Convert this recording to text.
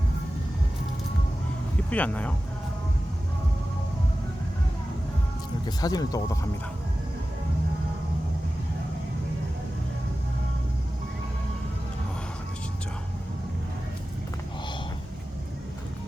이쁘지 않나요? 이렇게 사진을 또 얻어갑니다. 아, 근데 진짜.